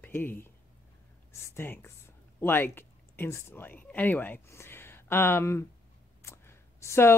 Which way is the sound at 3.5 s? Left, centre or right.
Left.